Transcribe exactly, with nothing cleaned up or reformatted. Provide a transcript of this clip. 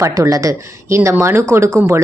பட்டுள்ளது. இந்த மனு கொடுக்கும் பொழுது.